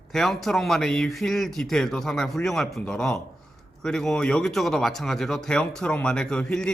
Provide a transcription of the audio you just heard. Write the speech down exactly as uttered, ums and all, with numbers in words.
대형 트럭만의 이 휠 디테일도 상당히 훌륭할 뿐더러 그리고 여기 쪽에도 마찬가지로 대형 트럭만의 그 휠.